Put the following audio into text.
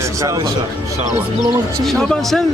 Şaban. Şaban sen.